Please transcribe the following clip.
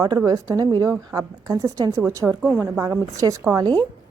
Water వేస్తూనే మీరు consistency వచ్చే వరకు మనం బాగా మిక్స్ చేసుకోవాలి.